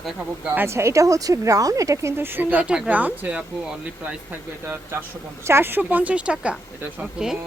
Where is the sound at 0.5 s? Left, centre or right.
Right.